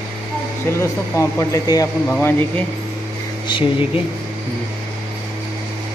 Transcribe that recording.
चलो दोस्तों, पाँव पड़ लेते हैं अपन भगवान जी के, शिव जी के।